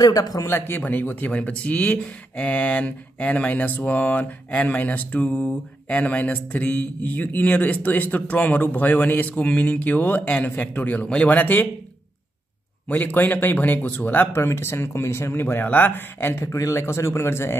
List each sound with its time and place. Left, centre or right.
0.0 s speech: left
0.5 s speech: left
12.8 s speech: left
16.5 s a man's voice: left